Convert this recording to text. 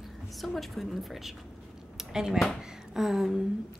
So much food in the fridge. Anyway,